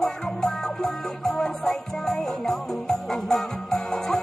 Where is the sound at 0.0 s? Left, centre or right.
Centre.